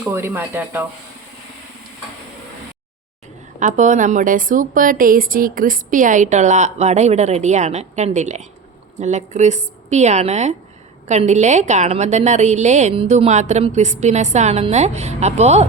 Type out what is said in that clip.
കോരി മാറ്റാട്ടോ. അപ്പോൾ നമ്മുടെ super tasty crispy ആയിട്ടുള്ള വട ഇവിടെ റെഡിയാണ്. കണ്ടില്ലേ, നല്ല ക്രിസ്പിയാണ്. കണ്ടില്ലേ, കാണുമ്പം തന്നെ അറിയില്ലേ എന്തുമാത്രം ക്രിസ്പിനെസ് ആണെന്ന്. അപ്പോൾ